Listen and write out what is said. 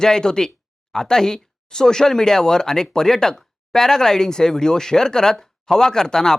येत होती. आताही सोशल मीडियावर अनेक पर्यटक पॅराग्लायडिंगचे व्हिडिओ शेअर करत हवा करताना.